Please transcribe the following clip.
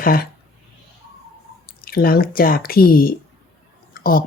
ค่ะ หลังจากที่ออก